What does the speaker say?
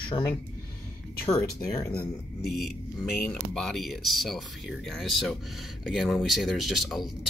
Sherman turret there, and then the main body itself here, guys. So again, when we say there's just a